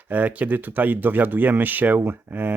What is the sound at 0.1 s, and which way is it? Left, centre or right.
Speech, right.